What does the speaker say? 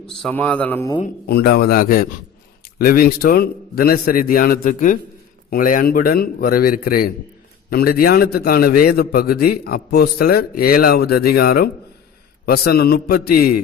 சமாதானமும் உண்டாவதாக. லிவிங்ஸ்டோன் தினசரி தியானத்துக்கு உங்களை அன்புடன் வரவேற்கிறேன். நம்முடைய தியானத்துக்கான வேத பகுதி அப்போஸ்தலர் 7வது அதிகாரம் வசனம் 30.